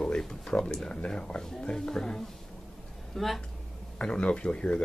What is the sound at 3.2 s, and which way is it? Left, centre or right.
Chuckle, centre.